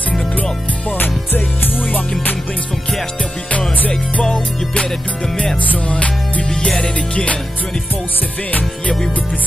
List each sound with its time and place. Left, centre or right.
0.9 s music: left
4.2 s music: left
5.6 s music: left
6.4 s music: centre
8.5 s music: left